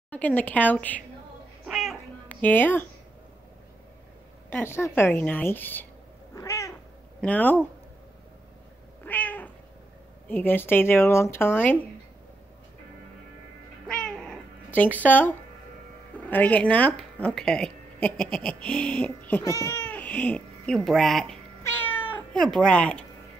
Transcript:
In the couch? Yeah? That's not very nice. No? Are you going to stay there a long time? Think so? Are you getting up? Okay. You brat. You're a brat.